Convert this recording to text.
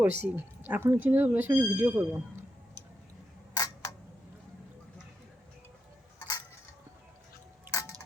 করছি এখন, কিন্তু তোমাদের সঙ্গে ভিডিও করবো।